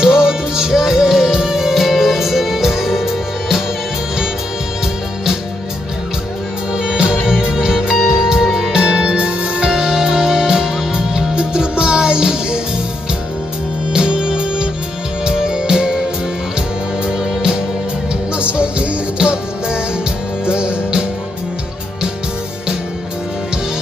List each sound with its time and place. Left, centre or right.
0.0 s music: centre
6.7 s music: centre
8.7 s music: centre
9.7 s music: centre
13.9 s music: centre
17.0 s music: centre